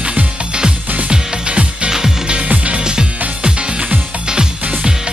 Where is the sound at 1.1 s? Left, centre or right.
Right.